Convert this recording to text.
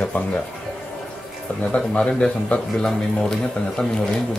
Apa enggak. Ternyata kemarin dia sempat bilang memorinya, ternyata memorinya juga.